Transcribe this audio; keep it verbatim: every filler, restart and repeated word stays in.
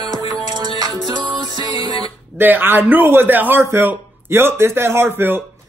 We won't live to see. That I knew was that heartfelt. Yup, it's that heartfelt.